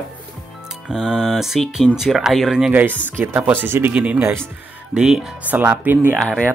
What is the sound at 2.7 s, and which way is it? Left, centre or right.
Speech, right.